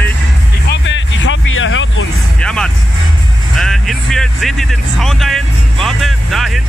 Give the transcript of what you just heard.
Ich hoffe, ihr hört uns. Ja, Mann. Infield, seht ihr den Zaun da hinten? Warte, da hinten.